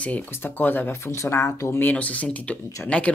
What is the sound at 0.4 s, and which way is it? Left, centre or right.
Speech, left.